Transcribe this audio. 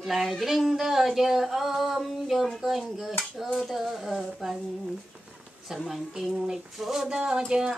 Lai jring dơ jơ ôm jôm kơnh gơh sơ dơ panh. Sơrmanh king nich pô dơ jơ.